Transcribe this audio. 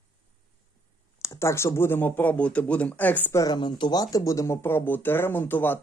Так що будемо пробувати, будемо експериментувати, будемо пробувати ремонтувати.